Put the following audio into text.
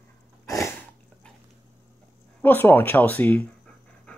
What's wrong, Chelsea?